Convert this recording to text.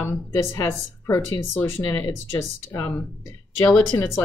This has protein solution in it. It's just gelatin. It's